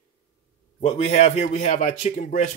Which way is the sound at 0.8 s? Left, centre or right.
Left.